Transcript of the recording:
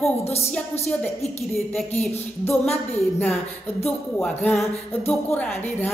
Kũu thũ ciaku ciothe ikirĩte ki, thũ mathĩna, thũ kwaga, thũ kũrarĩra.